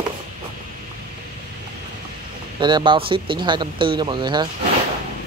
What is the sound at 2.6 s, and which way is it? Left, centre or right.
Speech, centre.